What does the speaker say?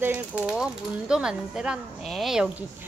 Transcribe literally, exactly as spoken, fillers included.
만들고 문도 만들었네. 여기.